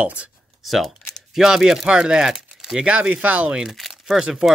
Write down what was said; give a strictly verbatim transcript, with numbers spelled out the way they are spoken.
So, if you wanna be a part of that, you gotta be following first and foremost.